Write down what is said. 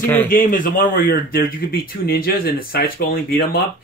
Single game is the one where you're there. You could be two ninjas in a side-scrolling beat 'em up.